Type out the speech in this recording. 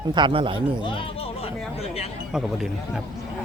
มันผ่านมาหลายมื้อนะครับ เฮาก็บ่ดึงนะครับ